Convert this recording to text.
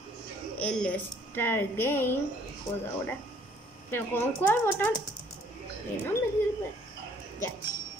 El Star Game. Juega ahora. Pero ¿con cuál botón? Que no me sirve. Ya.